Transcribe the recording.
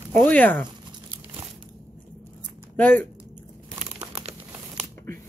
Oh yeah. Like,